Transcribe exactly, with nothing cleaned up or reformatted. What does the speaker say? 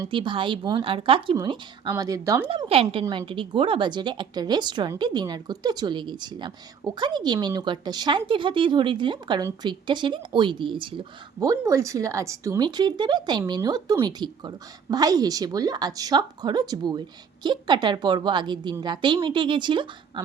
ভাই, বোন আর কাকিমুনি আমাদের দমদম ক্যান্টনমেন্টেরই গোরাবাজারে একটা রেস্টুরেন্টে ডিনার করতে চলে গেছিলাম। ওখানে গিয়ে মেনু কার্ডটা শান্তির হাতেই ধরে দিলাম, কারণ ট্রিটটা সেদিন ওই দিয়েছিল। বোন বলছিল আজ তুমি ট্রিট দেবে, তাই মেনুও তুমি ঠিক করো। ভাই হেসে বলল আজ সব খরচ বউয়ের। কেক কাটার পর্ব আগের দিন রাতেই মিটে গেছিলো।